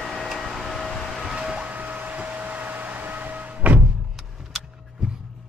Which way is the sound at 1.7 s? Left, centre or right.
Right.